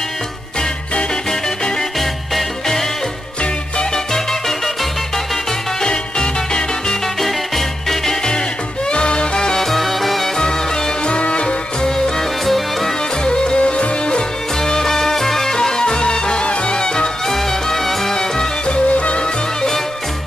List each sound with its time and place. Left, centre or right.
3.9 s music: centre
5.9 s music: left
7.2 s music: centre
8.8 s music: left
9.6 s music: centre
10.3 s music: left
11.1 s music: left
12.2 s music: centre
13.2 s music: left
13.6 s music: left
14.6 s music: centre
15.5 s music: left
17.4 s music: centre
18.7 s yodeling: left